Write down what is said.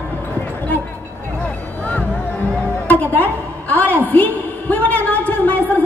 ¿Qué tal? Ahora sí. Muy buenas noches, maestros.